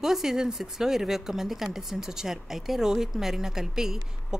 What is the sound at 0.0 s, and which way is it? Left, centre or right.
A woman's voice, centre.